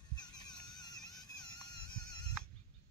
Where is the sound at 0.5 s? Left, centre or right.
Centre.